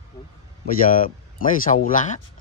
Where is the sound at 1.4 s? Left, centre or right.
Left.